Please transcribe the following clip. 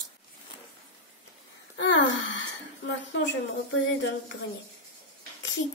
Ah, maintenant je vais me reposer dans le grenier. Qui